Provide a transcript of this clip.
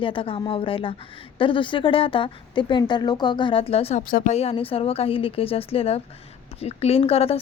आता काम आवरायला. तर दुसरीकडे आता ते पेंटर लोक घरातलं साफसफाई आणि सर्व काही लिकेज असलेलं क्लीन करत.